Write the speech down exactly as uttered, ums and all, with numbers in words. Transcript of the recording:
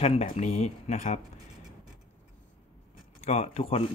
แบบนี้นะครับ ก็ทุกคน